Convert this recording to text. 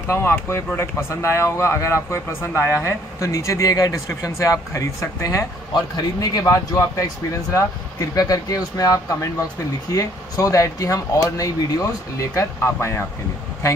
हूँ आपको ये प्रोडक्ट पसंद आया होगा। अगर आपको ये पसंद आया है तो नीचे दिए गए डिस्क्रिप्शन से आप खरीद सकते हैं और ख़रीदने के बाद जो आपका एक्सपीरियंस रहा कृपया करके उसमें आप कमेंट बॉक्स में लिखिए, सो that कि हम और नई वीडियोस लेकर आ पाएँ आपके लिए। Thank.